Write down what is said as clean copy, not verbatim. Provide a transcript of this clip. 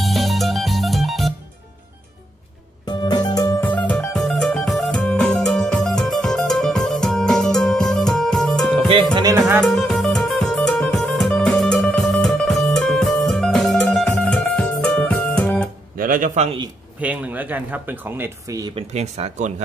โอเคแค่นี้นะครับ เดี๋ยวเราจะฟังอีกเพลงหนึ่งแล้วกันครับเป็นของเน็ตฟรีเป็นเพลงสากลครับ